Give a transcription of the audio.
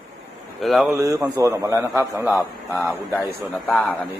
แล้วเราก็รื้อคอนโซลออกมาแล้วนะครับสำหรับฮุนไดโซนาต้าคันนี้